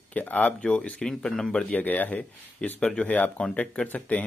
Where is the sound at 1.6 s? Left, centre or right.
Left.